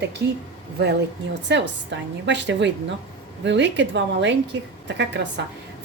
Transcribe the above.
Такі велетні. Оце останні. Бачите, видно. Велике, два маленьких, така краса.